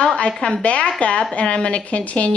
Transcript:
I come back up and I'm going to continue.